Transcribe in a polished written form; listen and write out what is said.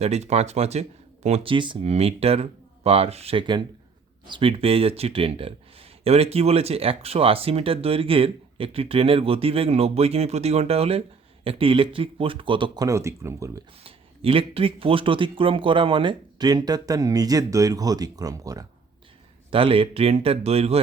That is 5 পাঁচে 25 metre per second speed পেয়ে যাচ্ছি ট্রেনটার। এবারে কি বলেছে? 180 মিটার দৈর্ঘ্যের একটি ট্রেনের গতিবেগ 90 কিমি প্রতি ঘন্টা হলে একটি ইলেকট্রিক পোস্ট কতক্ষণে অতিক্রম করবে? ইলেকট্রিক পোস্ট অতিক্রম করা মানে ট্রেনটার তার নিজের দৈর্ঘ্য অতিক্রম করা। তাহলে ট্রেনটার দৈর্ঘ্য।